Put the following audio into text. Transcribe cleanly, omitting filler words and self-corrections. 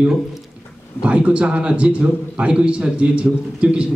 भाइको चाहना जे थियो, भाइको इच्छा जे थियो, त्यो किसिमको।